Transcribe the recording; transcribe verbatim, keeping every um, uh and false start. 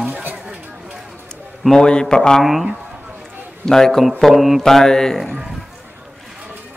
មួយព្រះអង្គដែលកំពុងតែ។